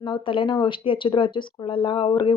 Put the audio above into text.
ನಾವು ತಲೆನೋವು ಔಷಧಿ ಹಚ್ಚಿದ್ರು ಹಚ್ಚಿಸ್ಕೊಳ್ಳಲ್ಲ ಅವ್ರಿಗೆ.